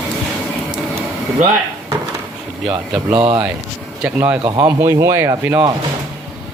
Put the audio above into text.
เรียบร้อย สุดยอดเรียบร้อยจักหน้อยก็หอมห่วยๆล่ะพี่น้อง